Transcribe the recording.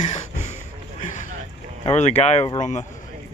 There was a guy over on the.